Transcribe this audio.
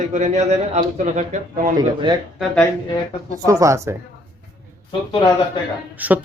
করে নিয়ে যাবেন, আলোচনা সাপেক্ষে কমানো যাবে। একটা ডাইনিং, একটা সোফা আছে। 70,000 টাকা।